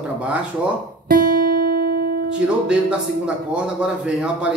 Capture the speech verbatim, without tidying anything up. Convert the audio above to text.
Para baixo, ó. Tirou o dedo da segunda corda, agora vem, ó, apareceu.